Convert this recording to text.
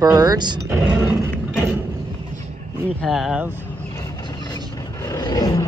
Birds. We have.